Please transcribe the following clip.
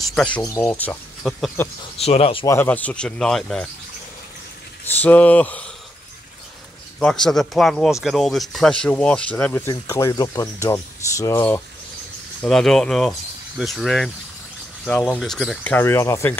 Special mortar. So that's why I've had such a nightmare. So, like I said, the plan was get all this pressure washed and everything cleaned up and done. So, but I don't know, this rain, how long it's going to carry on. I think